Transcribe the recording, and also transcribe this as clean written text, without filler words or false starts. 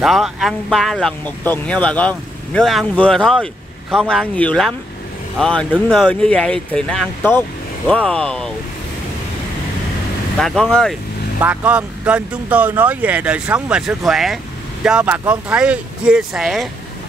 Đó, ăn 3 lần một tuần nha bà con. Nhớ ăn vừa thôi, không ăn nhiều lắm. Những người như vậy thì nó ăn tốt. Wow. Bà con ơi, bà con, kênh chúng tôi nói về đời sống và sức khỏe cho bà con thấy, chia sẻ.